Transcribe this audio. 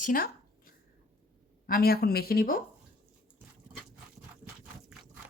না, আমি এখন মেখে নিব।